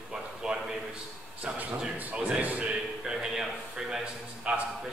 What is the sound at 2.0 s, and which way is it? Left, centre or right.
Speech, right.